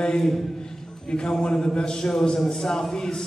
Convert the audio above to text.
Become one of the best shows in the Southeast.